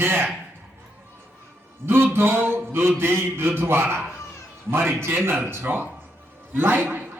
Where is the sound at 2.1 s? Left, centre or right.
Right.